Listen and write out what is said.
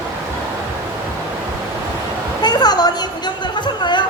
행사 많이 구경들 하셨나요?